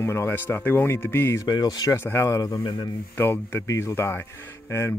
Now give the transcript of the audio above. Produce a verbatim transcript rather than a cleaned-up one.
And all that stuff. They won't eat the bees, but it'll stress the hell out of them, and then they'll, the bees will die. And